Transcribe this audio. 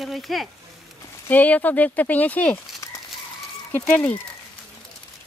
রয়েছে। এই তো দেখতে পেয়েছি কেটেলি।